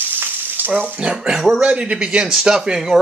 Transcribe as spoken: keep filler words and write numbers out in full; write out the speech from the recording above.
Well, we're ready to begin stuffing.